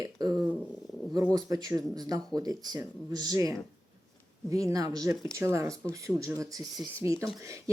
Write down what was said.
В розпачу знаходиться вже. Війна вже почала розповсюджуватися світом.